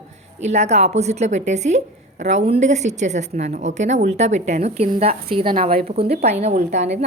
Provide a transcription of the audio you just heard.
ఇలాగ ఆపోజిట్లో పెట్టేసి రౌండ్గా స్టిచ్ చేసేస్తున్నాను. ఓకేనా? ఉల్టా పెట్టాను, కింద సీదా నా వైపుకుంది, పైన ఉల్టా అనేది.